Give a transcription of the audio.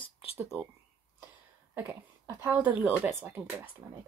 Just a thought. Okay, I've powdered a little bit so I can do the rest of my makeup.